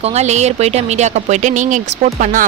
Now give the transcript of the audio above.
Layer போயிட்டு மீடியாவுக்கு போயிட்டு நீங்கள் எக்ஸ்போர்ட் பண்ண.